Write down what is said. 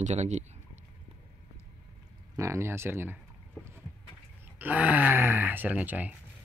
Aja lagi. Nah, ini hasilnya nah. Nah, hasilnya coy.